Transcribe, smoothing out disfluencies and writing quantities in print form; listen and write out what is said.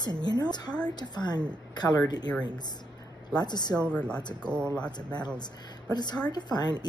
And you know, it's hard to find colored earrings. Lots of silver, lots of gold, lots of metals, but it's hard to find.